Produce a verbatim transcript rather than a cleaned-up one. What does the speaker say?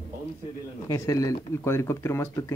Es el, el, el cuadricóptero más pequeño.